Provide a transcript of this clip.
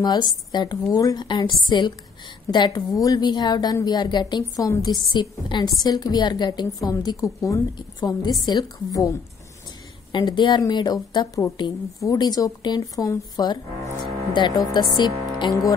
That wool and silk. That wool we have done, we are getting from the sheep, and silk we are getting from the cocoon, from the silk worm, and they are made of the protein. Wood is obtained from fur, that of the sheep, Angora.